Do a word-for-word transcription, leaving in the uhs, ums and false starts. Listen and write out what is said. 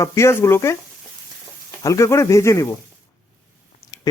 পেঁয়াজগুলোকে হালকা করে ভেজে নেব।